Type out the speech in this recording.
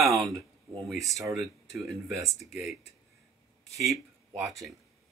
When we started to investigate. Keep watching.